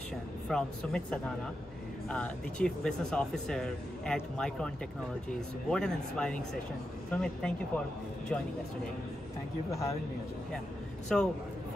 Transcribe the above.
From Sumit Sadana, the Chief Business Officer at Micron Technologies. What an inspiring session. Sumit, thank you for joining us today. Thank you for having me, Ajay. Yeah. So